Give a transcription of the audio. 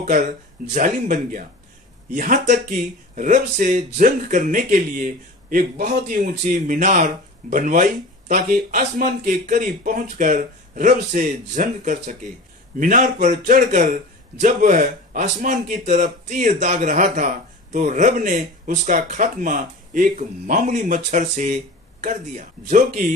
होकर जालिम बन गया। यहां तक कि रब से जंग करने के लिए एक बहुत ही ऊंची मीनार बनवाई ताकि आसमान के करीब पहुंचकर रब से जंग कर सके। मीनार पर चढ़कर जब वह आसमान की तरफ तीर दाग रहा था तो रब ने उसका खात्मा एक मामूली मच्छर से कर दिया, जो कि।